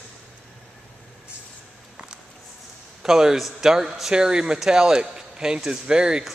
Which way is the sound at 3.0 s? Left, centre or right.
Centre.